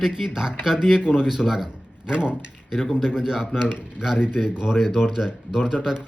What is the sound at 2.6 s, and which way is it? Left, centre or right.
Speech, centre.